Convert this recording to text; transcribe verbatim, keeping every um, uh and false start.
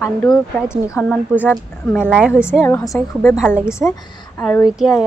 পাণ্ডুৰ প্ৰায় তিনিখনমান পূজাত মেলাই হৈছে আৰু সঁচাকৈ খুবেই ভাল লাগিছে। আৰু এতিয়া।